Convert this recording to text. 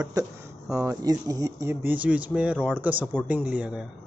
But ये बीच बीच में rod का सपोर्टिंग लिया गया।